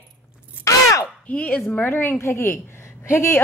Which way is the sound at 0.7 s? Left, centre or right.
Left.